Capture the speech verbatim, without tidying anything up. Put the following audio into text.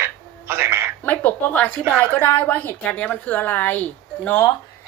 เข้าใจไหม ไม่ปกป้องก็อธิบายก็ได้ว่าเหตุการณ์เนี้ยมันคืออะไร เนาะ